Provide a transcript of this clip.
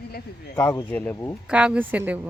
কাগজে লেবু। কাগজে লেবু।